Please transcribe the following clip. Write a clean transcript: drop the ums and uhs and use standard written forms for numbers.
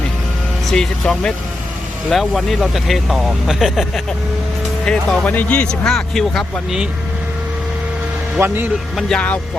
42 เมตร แล้ววันนี้เราจะเทต่อ เทต่อวันนี้ 25 คิวครับวันนี้ วันนี้มันยาวกว่า